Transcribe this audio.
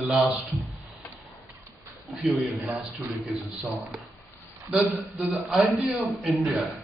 Last few years, last 2 decades and so on, that the idea of India